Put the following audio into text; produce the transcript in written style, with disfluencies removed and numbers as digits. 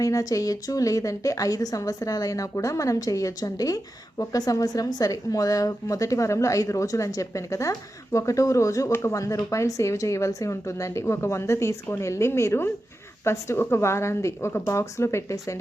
అయినా చేయొచ్చు, లేదంటే 5 సంవత్సరాలైనా కూడా మనం చేయొచ్చు అండి. ఒక్క సంవత్సరం సరే, మొదటి వారంలో 5 రోజులు అని చెప్పాను కదా, ఒకటో రోజు ఒక 100 రూపాయలు సేవ్ చేయవలసి ఉంటుందండి. ఒక 100 తీసుకొని వెళ్ళి మీరు ఫస్ట్ ఒక వారాన్ని ఒక బాక్స్లో పెట్టేసండి.